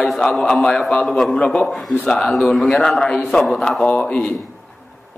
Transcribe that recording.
Yus'alu amma yaf'alu wa hum napa yus'alun. Pangeran ra iso mbok takoki.